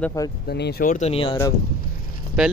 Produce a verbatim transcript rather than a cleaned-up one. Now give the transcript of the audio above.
फ़र्क तो नहीं, शोर तो नहीं आ रहा। पहले।